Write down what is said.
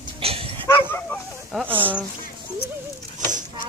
Uh-oh.